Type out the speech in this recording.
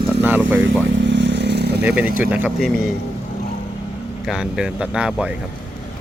ตัดหน้ารถไฟบ่อยๆตอนนี้เป็นอีกจุดนะครับที่มี การเดินตัดหน้าบ่อยครับ